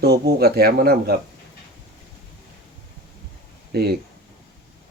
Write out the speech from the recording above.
ตัวปูกระแถมมานำครับ เลข